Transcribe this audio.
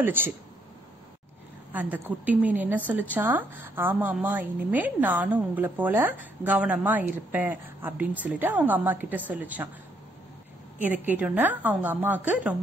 சொல்லுச்சு. அந்த குட்டி மீன் என்ன சொல்லுச்சான்? ஆமா அம்மா, இனிமே நானும் உங்களை போல கவனமா இருப்பேன் அப்படின்னு சொல்லிட்டு அவங்க அம்மா கிட்ட சொல்லுச்சான். இதை கேட்டோன்னா அவங்க அம்மாவுக்கு ரொம்ப